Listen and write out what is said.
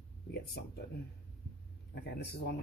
We get something. Okay, and this is what I'm